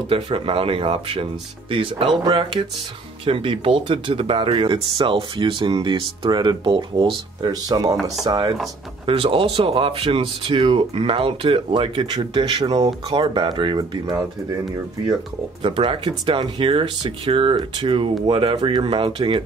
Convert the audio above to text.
Different mounting options. These L brackets can be bolted to the battery itself using these threaded bolt holes. There's some on the sides. There's also options to mount it like a traditional car battery would be mounted in your vehicle. The brackets down here secure to whatever you're mounting it.